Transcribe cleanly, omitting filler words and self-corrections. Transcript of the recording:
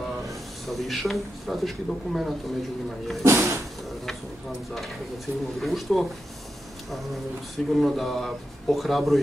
Sa više strateških dokumenata, među njima je i Nacionalni plan za civilno društvo. Sigurno da ohrabruje.